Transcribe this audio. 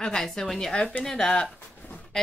Okay, so when you open it up,